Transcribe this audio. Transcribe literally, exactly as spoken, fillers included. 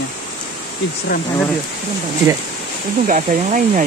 Ih, serem banget ya. Serem banget. Tidak. Itu nggak ada yang lainnya.